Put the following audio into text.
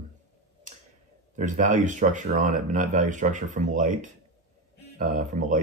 There's value structure on it, but not value structure from light, from a light.